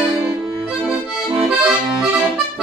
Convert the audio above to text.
(no speech)